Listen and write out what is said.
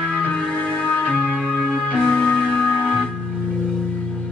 (no speech)